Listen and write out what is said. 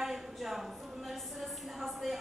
Yapacağımızı, bunları sırasıyla hastaya